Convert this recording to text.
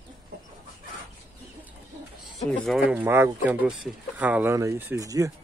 Cinzão e um mago que andou se ralando aí esses dias.